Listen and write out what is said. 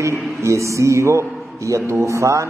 Iyo siigo iyo duufaan.